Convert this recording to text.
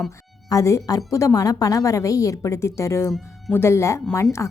அது அற்புதமான பணவரவை ஏற்படுத்தி தரும். முதல்ல மண்.